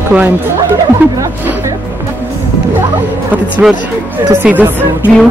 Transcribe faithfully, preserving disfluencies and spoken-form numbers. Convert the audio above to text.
Climbed. But it's worth to see this view.